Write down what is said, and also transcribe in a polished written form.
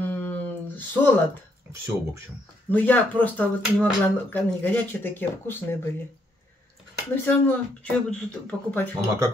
Солод. Все, в общем. Ну, я просто вот не могла, они горячие такие, вкусные были. Но все равно, что я буду тут покупать? Мама, как?